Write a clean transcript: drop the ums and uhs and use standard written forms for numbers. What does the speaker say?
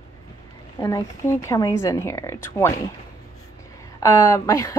And I think how many's in here? 20. My